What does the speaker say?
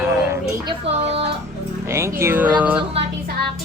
Thank you po. Thank you. Wala gusto humati sa akin.